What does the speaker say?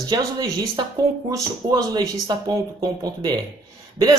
De azulejista, concurso oazulejista.com.br. Beleza?